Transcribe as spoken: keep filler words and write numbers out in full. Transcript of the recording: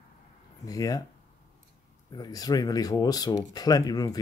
And here, you've got your three milli holes, so plenty room for